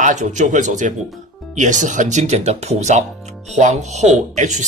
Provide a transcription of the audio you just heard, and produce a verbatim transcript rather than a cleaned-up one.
阿九就会走这步，也是很经典的普招，皇后 H。